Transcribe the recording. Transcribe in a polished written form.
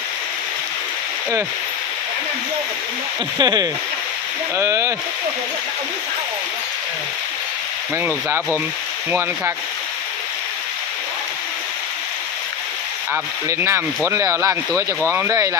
เออ เออ เบิ่งลูกสาวผม ม่วนคัก อาบเล่นน้ำฝนแล้วล้างตัวเจ้าของได้ล่ะ